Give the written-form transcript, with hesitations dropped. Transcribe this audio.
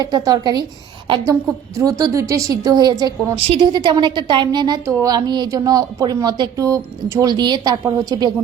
একটা তরকারি, একদম খুব দ্রুত দুইটা সিদ্ধ হয়ে যায়, কোনো সিদ্ধ হতে তেমন একটা টাইম নেয় না। তো আমি এই জন্য পরিমাণ মতো একটু ঝোল দিয়ে তারপর হচ্ছে বেগুন।